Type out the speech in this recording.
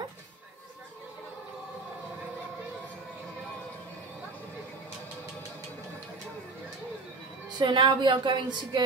So now we are going to go